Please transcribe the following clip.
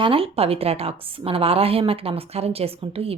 Channel పవిత్ర talks. మన వారాహ్యమ్మకి నమస్కారం చేసుకుంటూ ఈ